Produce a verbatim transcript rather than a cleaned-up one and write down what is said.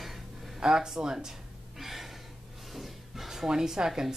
Excellent. twenty seconds.